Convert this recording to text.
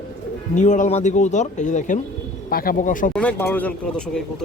New adult মাদি কবুতর, এই যে দেখেন পাখা পোকা সব অনেক ভালো রেজাল্ট করে দর্শক এই কবুতর।